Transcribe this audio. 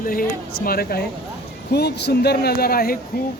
हे स्मारक आहे. खूप सुंदर नजारा आहे, खूप.